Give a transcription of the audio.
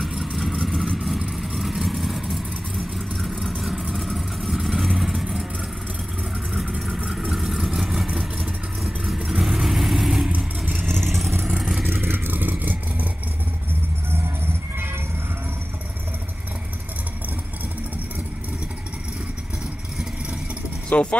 So